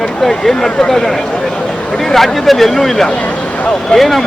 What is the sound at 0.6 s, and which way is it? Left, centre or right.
Speech, left.